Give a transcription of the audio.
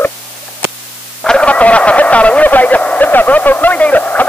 軽くバットを出したセンターの右のフライです。センターずっと伸びている。